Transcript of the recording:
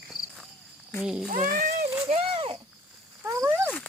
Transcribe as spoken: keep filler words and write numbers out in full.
มีอีกบ่ นี่เด้